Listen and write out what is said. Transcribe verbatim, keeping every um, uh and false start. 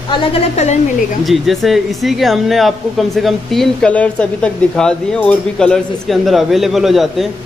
अलग अलग कलर मिलेगा। जी, जैसे इसी के हमने आपको कम से कम तीन कलर्स अभी तक दिखा दिए और भी कलर्स इसके अंदर अवेलेबल हो जाते हैं।